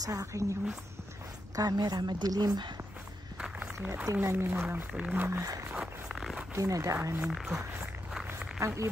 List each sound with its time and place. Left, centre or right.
0.0 s speech: right
1.5 s speech: right
3.3 s a sound: centre
3.9 s speech: right
5.4 s speech: right
5.8 s a sound: centre
6.5 s speech: right
7.2 s speech: centre
7.8 s walk: centre
8.5 s speech: right